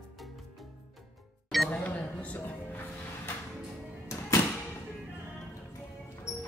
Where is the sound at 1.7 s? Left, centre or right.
Centre.